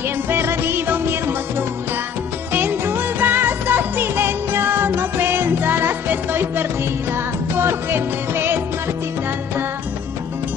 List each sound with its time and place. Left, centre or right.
0.3 s music: right
2.5 s music: right